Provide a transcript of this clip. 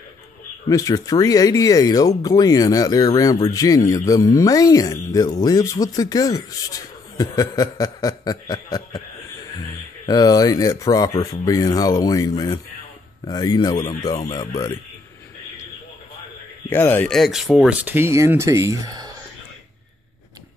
Mr. 388, old Glenn out there around Virginia, the man that lives with the ghost. Oh, ain't that proper for being Halloween, man? You know what I'm talking about, buddy. Got a X-Force TNT.